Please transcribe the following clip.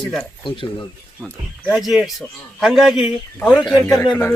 ಇದ್ದಾರೆ ಗ್ರಾಜುಯೇಟ್ಸ್. ಹಂಗಾಗಿ ಅವರು ಕೇಳ್ತಾರೆ, ನಾನು.